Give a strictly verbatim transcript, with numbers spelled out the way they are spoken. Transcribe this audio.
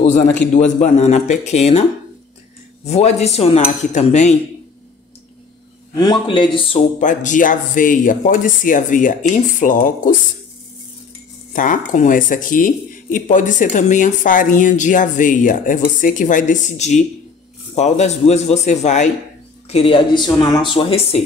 Usando aqui duas bananas pequenas. Vou adicionar aqui também uma colher de sopa de aveia. Pode ser aveia em flocos, tá? Como essa aqui. E pode ser também a farinha de aveia. É você que vai decidir qual das duas você vai querer adicionar na sua receita.